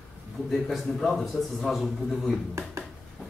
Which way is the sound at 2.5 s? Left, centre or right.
Right.